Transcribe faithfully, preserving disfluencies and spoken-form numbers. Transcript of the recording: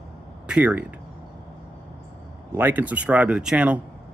Period. Like and subscribe to the channel.